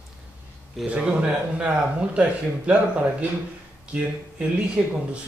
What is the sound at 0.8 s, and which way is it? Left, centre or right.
Speech, centre.